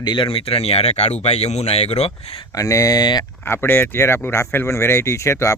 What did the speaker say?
Dealer મિત્રની હારે Kalubhai Yamuna agro. અને આપણે અત્યારે આપણું Rafale one variety છે, તો.